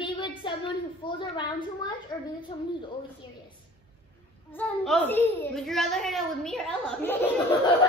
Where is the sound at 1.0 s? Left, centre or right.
Centre.